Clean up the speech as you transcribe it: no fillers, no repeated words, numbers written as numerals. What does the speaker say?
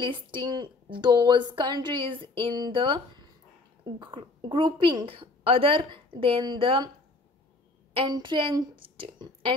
Listing those countries in the grouping other than the entrenched.